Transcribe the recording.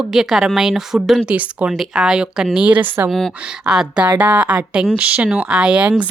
ఆరోగ్యకరమైన ఫుడ్డును తీసుకోండి. ఆ యొక్క నీరసము, ఆ దడ, ఆ టెన్షను, ఆ యాంగ్జైటీ.